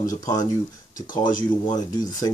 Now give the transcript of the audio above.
Upon you to cause you to want to do the thing.